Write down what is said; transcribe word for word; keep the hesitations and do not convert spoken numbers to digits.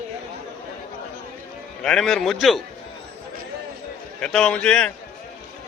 Ranebennur Mujju. ಎತ್ತವ Mujju?